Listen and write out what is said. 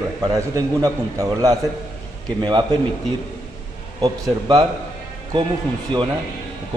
Para eso tengo un apuntador láser que me va a permitir observar cómo funciona.